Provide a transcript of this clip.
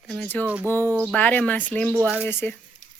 તમે જો, બહુ બારે માસ લીંબુ આવે છે.